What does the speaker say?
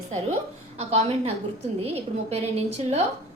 చేశారు. ఆ కామెంట్ నాకు గుర్తుంది. ఇప్పుడు 32 ఇంచుల్లో.